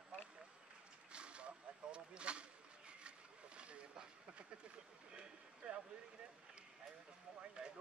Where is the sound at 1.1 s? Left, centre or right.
Right.